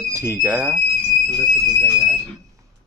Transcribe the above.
ठीक है यार। अंदर से दे यार।